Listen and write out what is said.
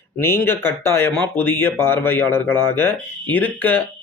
நீங்கள் கட்டாயமாக புதிய பார்வையாளர்களாக இருக்க.